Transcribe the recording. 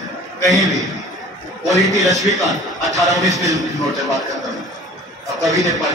कहीं भी। Quality Laxmikant 18-19 page note है, बात खत्म। और कभी नहीं।